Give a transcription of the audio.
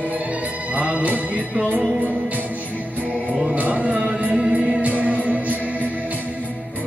あの日と同じ。